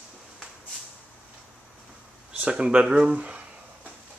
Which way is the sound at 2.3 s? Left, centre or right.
Right.